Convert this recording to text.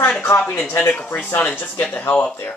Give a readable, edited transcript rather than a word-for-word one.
Trying to copy Nintendo Capri Sun and just get the hell up there.